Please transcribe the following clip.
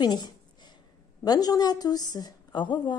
Fini. Bonne journée à tous. Au revoir.